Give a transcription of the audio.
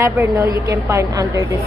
Never know you can find under the